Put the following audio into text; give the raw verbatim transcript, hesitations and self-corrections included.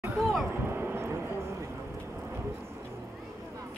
Four.